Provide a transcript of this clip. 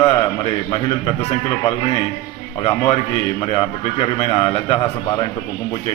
మరి మహిళలు పెద్ద సంఖ్యలో పాల్గొని ఒక అమ్మవారికి మరి ఆ ప్రీతికరమైన లలితాసహస్ర పారాయణతో కుంకుమ పూజ.